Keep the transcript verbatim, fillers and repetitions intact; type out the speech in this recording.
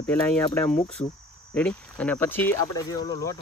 પહેલાં અહીંયા આપણે આમ મૂકશું, રેડી? અને પછી આપણે જે ઓલો લોટ.